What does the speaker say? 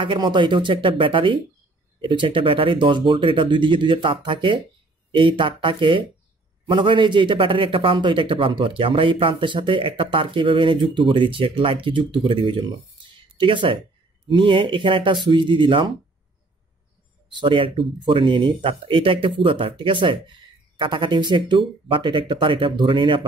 আগের মতো এটা হচ্ছে একটা ব্যাটারি, এটা হচ্ছে একটা ব্যাটারি 10 ভোল্টের, এটা দুই দিকে দুইটা তার থাকে। এই তারটাকে মনে করেন এই যে এটা ব্যাটারির একটা প্রান্ত, এটা একটা প্রান্ত আর কি। আমরা এই প্রান্তের সাথে একটা তারকে এভাবে এনে যুক্ত করে দিচ্ছি, একটা লাইটকে যুক্ত করে দিই ওই জন্য, ঠিক আছে। নিয়ে এখানে একটা সুইচ দিয়ে দিলাম, সরি একটু পরে নিয়ে নিই তারটা। এটা একটা পুরো তার, ঠিক আছে, কাটাকাটি হয়েছে একটু, বাট এটা একটা তার, এটা ধরে নিয়ে নিই।